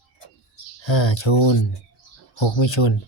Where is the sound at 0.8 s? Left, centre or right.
Left.